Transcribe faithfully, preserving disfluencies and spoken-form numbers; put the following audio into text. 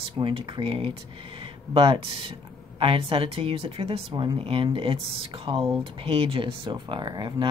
Going to create, but I decided to use it for this one, and it's called Pages so far. I've not